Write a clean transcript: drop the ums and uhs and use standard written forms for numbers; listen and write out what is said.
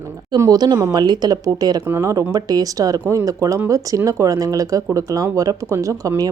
இருக்கும்போது நம்ம மல்லித்தழை போட்டு இறக்கணும்னா ரொம்ப டேஸ்ட்டாக இருக்கும். இந்த குழம்பு சின்ன குழந்தைங்களுக்கு கொடுக்கலாம். உரப்பு கொஞ்சம் கம்மியாக.